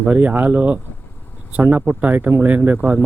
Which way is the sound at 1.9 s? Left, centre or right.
Right.